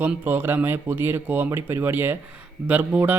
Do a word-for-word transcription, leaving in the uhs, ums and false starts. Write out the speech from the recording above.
M പ്രോഗ്രാമായ പുതിയൊരു comedy പരിപാടിയായ Bermuda.